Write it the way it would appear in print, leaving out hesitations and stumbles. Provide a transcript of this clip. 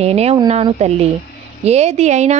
నేనే ఉన్నాను తల్లి. ఏది అయినా.